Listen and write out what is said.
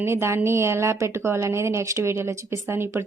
దాన్ని ఎలా పెట్టుకోవాలనేది నెక్స్ట్ వీడియోలో చూపిస్తాను. ఇప్పుడు.